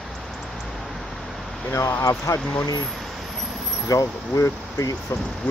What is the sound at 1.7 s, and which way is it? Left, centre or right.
Speech, left.